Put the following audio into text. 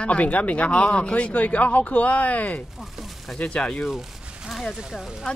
哦，饼干饼干，好好，可以可以，啊，好可爱。感谢加油。然后还有这个。